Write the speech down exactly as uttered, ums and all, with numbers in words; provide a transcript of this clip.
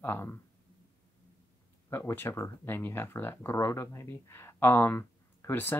Um, but whichever name you have for that, Garuda maybe, um, who descended.